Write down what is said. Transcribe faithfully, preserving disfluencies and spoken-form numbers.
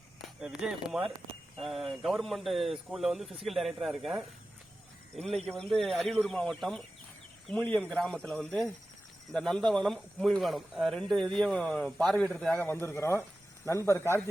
Vijayakumar, government ஸ்கூலில் வந்து physical டைரக்டராக இருக்கேன். இன்னைக்கு வந்து அரியலூர் மாவட்டம் குமிழியம் கிராமத்தில் வந்து இந்த நந்தவனம், குமிழ்வனம் அஹ், ரெண்டு இதையும் பார்வையிடுறதுக்காக வந்திருக்கிறோம். நண்பர் கார்த்திக்.